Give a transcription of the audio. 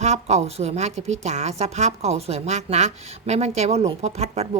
ภาพเก่าสวยมากจ้ะพี่จ๋าสภาพเก่าสวยมากนะ ไม่มั่นใจว่าหลวงพ่อพัดวัดบัว